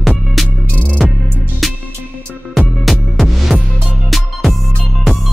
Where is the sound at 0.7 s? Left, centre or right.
Left.